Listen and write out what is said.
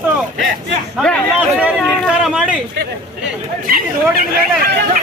ನಾವೆಲ್ಲ ಸೇರಿ ನಿರ್ಧಾರ ಮಾಡಿ ಈ ರೋಡಿನ ಮೇಲೆ.